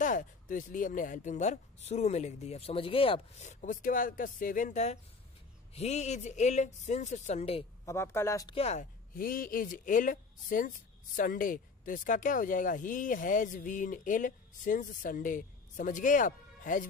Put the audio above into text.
है, तो इसलिए हमने हेल्पिंग वर्ब शुरू में लिख दी। अब समझ गए आप। अब उसके बाद का सेवेंथ है, he is ill since Sunday. अब आपका लास्ट क्या है, he is ill since Sunday, तो इसका क्या हो जाएगा, he has been ill since Sunday. समझ गए आप, हैज।